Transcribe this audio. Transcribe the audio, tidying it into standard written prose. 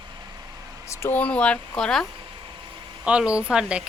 Stone work করা all over. দেখেন।